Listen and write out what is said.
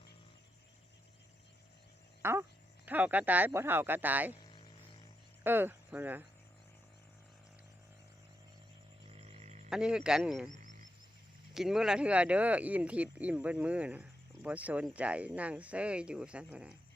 เอ้า เฒ่าก็ตาย บ่เฒ่าก็ตาย เออ เพิ่นว่า อันนี้คือกันนี่ กินมื้อละเทื่อเด้อ อิ่มทิพย์ อิ่มเบิดมื้อนะ บ่สนใจ นั่งเซยอยู่ซั่น เพิ่นว่า